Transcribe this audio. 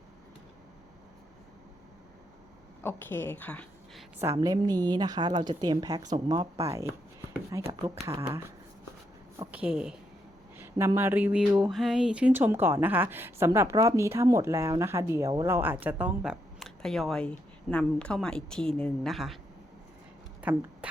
โอเคค่ะ 3 เล่มนี้นะคะ เราจะเตรียมแพ็คส่งมอบไป ให้กับลูกค้า โอเค นำมารีวิวให้ชื่นชมก่อนนะคะสำหรับรอบนี้ถ้าหมดแล้วนะคะ เดี๋ยวเราอาจจะต้องแบบทยอยนำเข้ามาอีกทีหนึ่งนะคะ